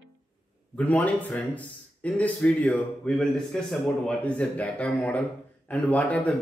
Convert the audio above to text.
Good morning friends. In this video, we will discuss about what is a data model and what are the